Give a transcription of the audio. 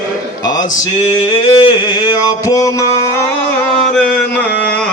আছে আপনার।